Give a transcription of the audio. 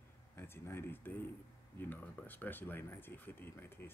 1990s, they, you know, but especially like 1950s, 19.